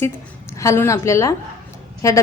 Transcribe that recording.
हलवून आपल्याला ह्या.